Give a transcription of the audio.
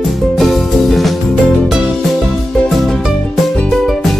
(no speech)